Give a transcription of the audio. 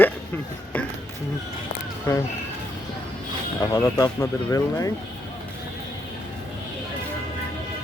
আপাতত আপনাদের বেল নাই।